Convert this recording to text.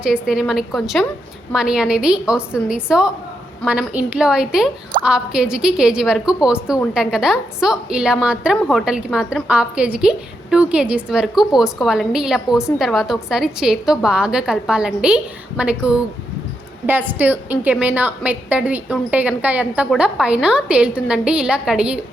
చేస్తేనే మనకి కొంచెం మనీ అనేది వస్తుంది. సో మనం ఇంట్లో అయితే హాఫ్ కేజీకి కేజీ వరకు పోస్తూ ఉంటాం కదా. సో ఇలా మాత్రం హోటల్కి మాత్రం హాఫ్ కేజీకి 2 కేజీస్ వరకు పోసుకోవాలండి. ఇలా పోసిన తర్వాత ఒకసారి చేత్తో బాగా కలపాలండి. మనకు డస్ట్ ఇంకేమైనా మెత్తడి ఉంటే కనుక అంతా కూడా పైన తేలుతుందండి. ఇలా కడిగి.